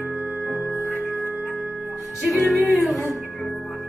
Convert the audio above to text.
J'ai vu le mur.